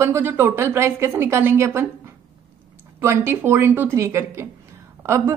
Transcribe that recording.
अपन को जो total price कैसे निकालेंगे अपन, 24 × 3 करके। अब।